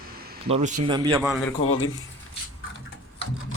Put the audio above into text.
Bunlar üstünden bir yabanileri kovalayayım.